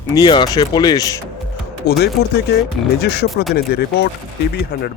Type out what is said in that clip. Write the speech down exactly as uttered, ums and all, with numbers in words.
নিয়ে আসে পুলিশ। উদয়পুর থেকে নিজস্ব প্রতিনিধি report, TV hundred.